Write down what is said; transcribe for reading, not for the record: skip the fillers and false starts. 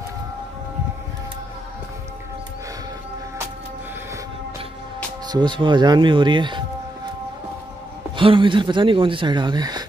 सुबह सुबह अजान भी हो रही है और हम इधर पता नहीं कौन सी साइड आ गए।